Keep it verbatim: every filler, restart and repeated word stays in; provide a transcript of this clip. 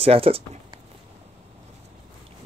At it.